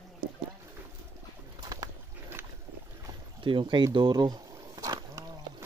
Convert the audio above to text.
Ito yung kay Doro.